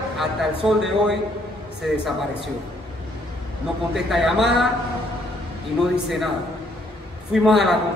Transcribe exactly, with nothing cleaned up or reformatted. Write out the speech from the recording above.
Hasta el sol de hoy se desapareció. No contesta llamada y no dice nada. Fuimos a la